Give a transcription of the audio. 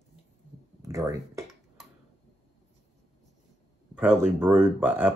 Drink. Proudly brewed by